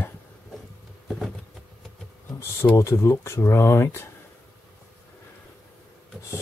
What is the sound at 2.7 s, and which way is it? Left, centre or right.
Speech, left.